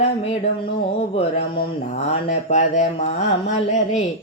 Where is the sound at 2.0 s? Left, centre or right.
Left.